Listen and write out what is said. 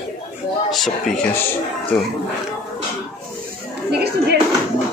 Sepi guys. Tuh.